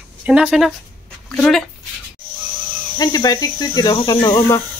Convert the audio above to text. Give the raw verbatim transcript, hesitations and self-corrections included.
Enough, enough. Karule. Antibiotic tu ti lo kan lo oma.